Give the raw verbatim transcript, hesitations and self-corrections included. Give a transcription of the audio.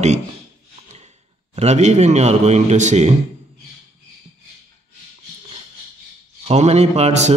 Ravi, when you are going to see how many parts?